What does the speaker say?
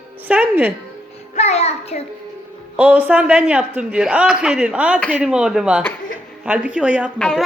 Sen mi? Ben yaptım. Oğuzhan ben yaptım diyor. Aferin, aferin oğluma. Halbuki o yapmadı.